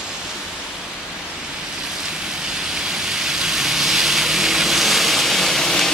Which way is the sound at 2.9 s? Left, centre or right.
Centre.